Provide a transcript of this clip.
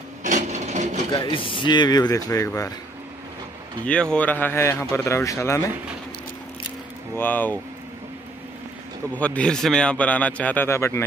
तो गाइस ये व्यू देख लो एक बार, ये हो रहा है यहाँ पर द्रव्यशाला में। वाओ, तो बहुत देर से मैं यहाँ पर आना चाहता था बट नहीं।